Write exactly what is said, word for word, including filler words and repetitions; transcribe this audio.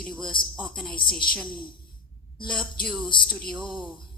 Universe Organization Love You Studio.